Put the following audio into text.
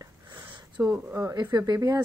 So if your baby has